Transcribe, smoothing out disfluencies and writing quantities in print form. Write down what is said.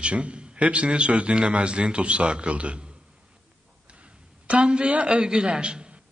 İçin hepsini söz dinlemezliğin tutsağı kıldı. Tanrı'ya övgüler.